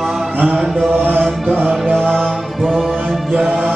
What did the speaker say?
anuttaraṃ puñña